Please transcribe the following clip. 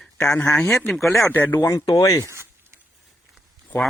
ก๋านหาเห็ดนี่มันก็แล้วแต่ดวงตวย ควา